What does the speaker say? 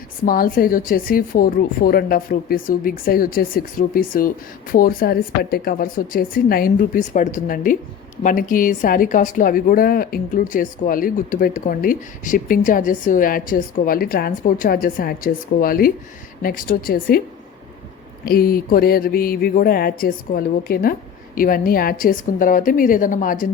Small size వచ్చేసి 4, 4.5 rupees, big size వచ్చేసి 6 rupees, four saris పట్టే కవర్స్ వచ్చేసి 9 రూపీస్ పడుతుందండి. మనకి శారీ కాస్ట్లో అవి కూడా ఇంక్లూడ్ చేసుకోవాలి, గుర్తుపెట్టుకోండి. Shipping charges add చేసుకోవాలి, transport charges add చేసుకోవాలి. నెక్స్ట్ వచ్చేసి ఈ కొరియర్వి ఇవి కూడా యాడ్ చేసుకోవాలి, ఓకేనా? ఇవన్నీ యాడ్ చేసుకున్న తర్వాత మీరు ఏదైనా మార్జిన్.